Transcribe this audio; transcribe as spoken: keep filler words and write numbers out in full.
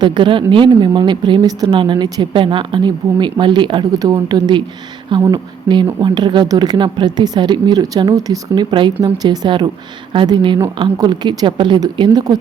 దగ్గర నేను మిమ్మల్ని ప్రేమిస్తున్నానని చెప్పానా అని భూమి మళ్ళీ అడుగుతూ ఉంటుంది. అవును, నేను ఒంటరిగా దొరికిన ప్రతిసారి మీరు చనువు తీసుకుని ప్రయత్నం చేశారు. అది నేను అంకుల్కి చెప్పలేదు. ఎందుకు?